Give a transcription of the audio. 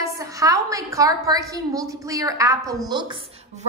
That's how my car parking multiplayer app looks.